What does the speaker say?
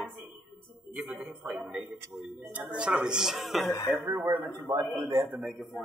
Yeah, but they have to like make it for you. Shut up. Everywhere that you buy food, they have to make it for you.